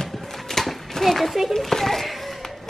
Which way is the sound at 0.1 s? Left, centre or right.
Centre.